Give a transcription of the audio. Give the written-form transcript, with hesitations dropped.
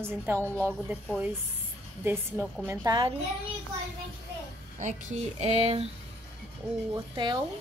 Então, logo depois desse meu comentário, aqui é o hotel.